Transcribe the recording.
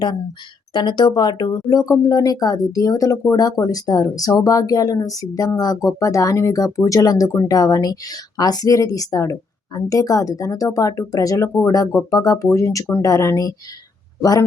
తనతో పాటు భూలోకంలోనే కాదు దేవతలు కూడా కొలుస్తారు. సౌభాగ్యాలను సిద్ధంగా గొప్ప దానివిగా పూజలందుకుంటావని ఆశీర్వదిస్తాడు. అంతేకాదు తనతో పాటు ప్రజలు కూడా గొప్పగా పూజించుకుంటారని వరం.